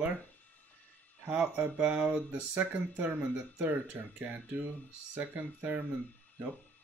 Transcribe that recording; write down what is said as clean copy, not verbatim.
How about the second term and the third term? Can't do. Second term and nope.